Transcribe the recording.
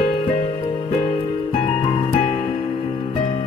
(no speech)